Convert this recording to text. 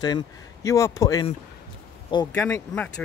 You are putting organic matter.